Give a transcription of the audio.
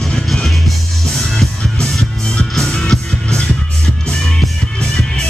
(no speech)